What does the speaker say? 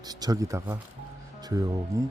뒤척이다가 조용히.